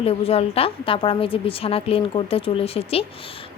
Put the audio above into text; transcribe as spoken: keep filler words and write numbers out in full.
লেবু জলটা। তারপর আমি যে বিছানা ক্লিন করতে চলে এসেছি।